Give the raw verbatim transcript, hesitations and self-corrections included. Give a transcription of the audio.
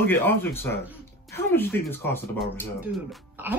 Okay, all jokes aside, how much do you think this costs at the barbershop? Dude, I